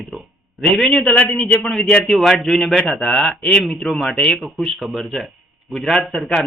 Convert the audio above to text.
મિત્રો, રેવન્યુ તલાટીની જે પણ વિદ્યાર્થીઓ વાટ જોઈને બેઠા હતા એ મિત્રો માટે એક ખુશ ખબર છે. ગુજરાત સરકાર.